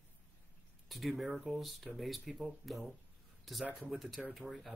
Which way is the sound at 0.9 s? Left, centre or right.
Centre.